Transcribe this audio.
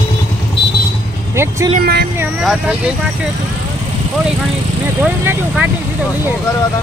એકચ્યુઅલીમાં એમની અમાનત આપણી પાસે હતી થોડી ઘણી, મેં જોયું નથી, હું કાઢી સીધો લઈ આવ્યો.